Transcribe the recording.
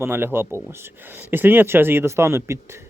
Вона лягла повністю. Якщо ні, зараз її достану під.